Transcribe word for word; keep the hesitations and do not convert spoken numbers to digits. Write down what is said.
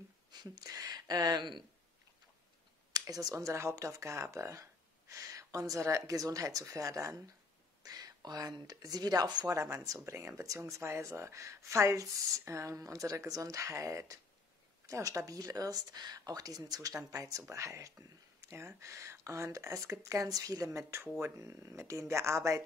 ähm, ist es unsere Hauptaufgabe, unsere Gesundheit zu fördern und sie wieder auf Vordermann zu bringen, beziehungsweise falls ähm, unsere Gesundheit ja, stabil ist, auch diesen Zustand beizubehalten. Ja? Und es gibt ganz viele Methoden, mit denen wir arbeiten.